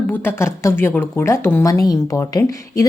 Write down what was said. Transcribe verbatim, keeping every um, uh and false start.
ಮೂಲಭೂತ ಕರ್ತವ್ಯಗಳು ಕೂಡ ತುಂಬಾ ಇಂಪಾರ್ಟೆಂಟ್. ಇದು.